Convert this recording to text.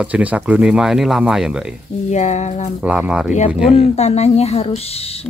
Jenis aglonema ini lama ya Mbak ya? Iya, lama. Lama rimbunya. Ya pun ya. Tanahnya harus